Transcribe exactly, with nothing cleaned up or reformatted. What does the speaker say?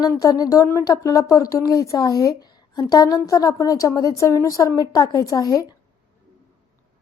नंतर दोन मिनिट आपल्याला परतून घ्यायचं आहे आणि त्यानंतर आपण याच्यामध्ये चवीनुसार मीठ टाकायचं आहे.